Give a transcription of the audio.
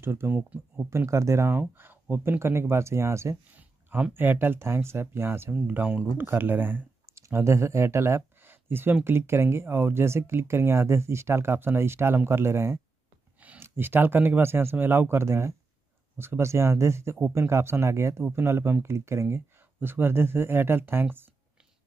Store पे हम open कर दे रहा हूँ। ओपन करने के बाद से यहाँ से हम Airtel thanks app यहाँ से हम डाउनलोड कर ले रहे हैं। और जैसे एयरटेल ऐप, इस पर हम क्लिक करेंगे और जैसे क्लिक करेंगे यहाँ जैसे इंस्टॉल का ऑप्शन है, इंस्टॉल हम कर ले रहे हैं। इंस्टॉल करने के बाद यहाँ से हम अलाउ कर देंगे। उसके बाद यहाँ जैसे ओपन का ऑप्शन आ गया है तो ओपन वाले पर हम क्लिक करेंगे। उसके बाद जैसे एयरटेल thanks.